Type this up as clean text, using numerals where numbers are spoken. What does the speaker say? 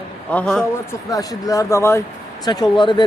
Aha. Uşaqlar çox vəhşidirlər, davay çək onları ver.